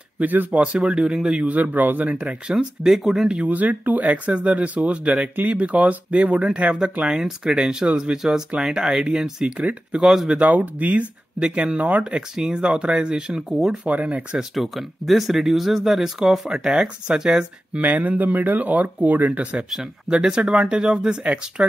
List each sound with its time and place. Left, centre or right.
0.2 s speech: right
0.6 s speech: centre
1.5 s speech: right
2.5 s speech: centre
3.4 s speech: right; by 10.4 s centre
10.4 s speech: right
11.3 s speech: centre
12.0 s speech: centre
17.7 s speech: right
20.1 s speech: centre